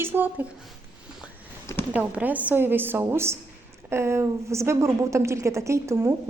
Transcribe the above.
Злотих. Добре, соєвий соус. З вибору був там тільки такий, тому.